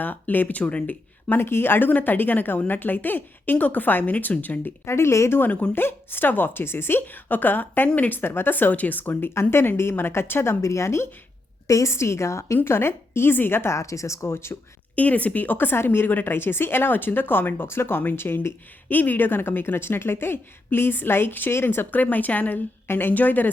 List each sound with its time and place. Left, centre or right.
0.0 s a woman's voice: left
0.6 s a woman's voice: left
1.3 s a woman's voice: left
4.9 s a woman's voice: left
5.4 s a woman's voice: left
13.7 s speech: left
14.9 s a woman's voice: left
22.0 s a woman's voice: left